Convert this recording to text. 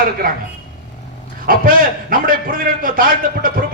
இருக்கிறாங்க. அப்ப நம்முடைய பிரதிநிதித்துவம் தாழ்த்தப்பட்ட.